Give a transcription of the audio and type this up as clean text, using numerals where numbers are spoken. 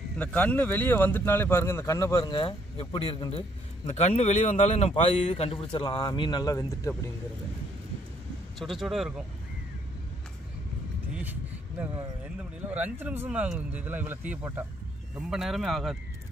இந்த கண்ணு வெளியே வந்துட்டுனாலே பாருங்கள், இந்த கண்ணை பாருங்கள் எப்படி இருக்குன்னு. இந்த கண்ணு வெளியே வந்தாலே நம்ம பாதி இது கண்டுபிடிச்சிடலாம், மீன் நல்லா வெந்துட்டு அப்படிங்கிறது. சுட சுட இருக்கும். தீ இன்னும் எந்த முடியல, ஒரு 5 நிமிஷம் தான் ஆகும் இந்த இதெல்லாம். இவ்வளோ தீயை போட்டால் ரொம்ப நேரமே ஆகாது.